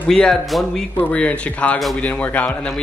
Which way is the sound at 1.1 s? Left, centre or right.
Centre.